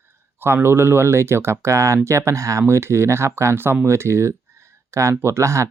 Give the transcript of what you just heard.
ความรู้ล้วนๆเลยเกี่ยวกับการแก้ปัญหามือถือนะครับ การซ่อมมือถือ การปลดรหัส